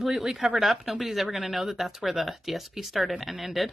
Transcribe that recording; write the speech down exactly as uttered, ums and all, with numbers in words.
Completely covered up. Nobody's ever gonna know that that's where the D S P started and ended.